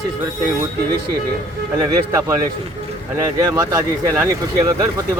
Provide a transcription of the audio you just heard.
25 વર્ષથી મૂર્તિ વેચીએ છીએ અને વેચતા પણ રહીશું. અને જય માતાજી છે. નાની ખુશી હવે ગણપતિ.